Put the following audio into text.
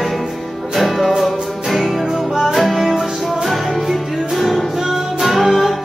และตอนนี้รู้ไหมว่าฉันคิดถึงเธอมาก